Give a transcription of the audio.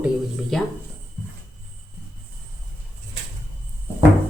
യോജിപ്പിക്കാം.